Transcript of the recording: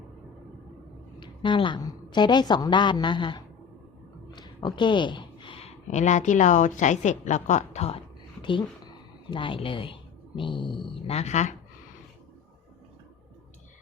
หน้าหลังใช้ได้สองด้านนะคะ โอเค เวลาที่เราใช้เสร็จเราก็ถอดทิ้งได้เลย นี่นะคะ